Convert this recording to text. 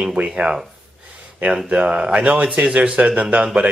We have. And I know it's easier said than done, but I